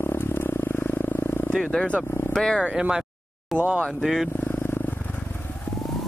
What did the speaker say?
Dude, there's a bear in my lawn, dude.